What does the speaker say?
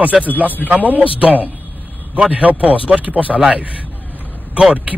On set since last week. I'm almost done. God help us. God keep us alive. God keep.